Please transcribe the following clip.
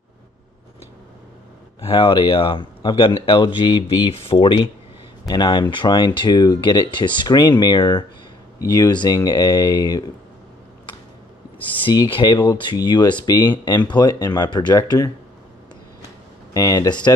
Howdy, I've got an LG V40 and I'm trying to get it to screen mirror using a C cable to USB input in my projector. And instead